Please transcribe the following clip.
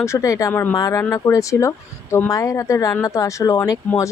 মাংসটা এটা আমার মা রান্না করেছিল। তো মায়ের হাতের রান্না তো আসলে অনেক মজা।